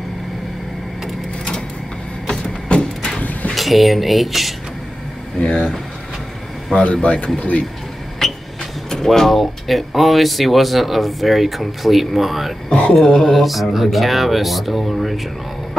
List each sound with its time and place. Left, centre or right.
2.7 s a sound: left
3.5 s speech: centre
5.4 s speech: left
6.7 s a man's voice: left
8.2 s a sound: centre
8.9 s speech: centre
9.3 s speech: centre
12.6 s speech: left
12.9 s speech: centre
13.3 s speech: centre